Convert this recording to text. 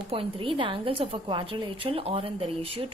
4.3 The angles of a quadrilateral are in the ratio.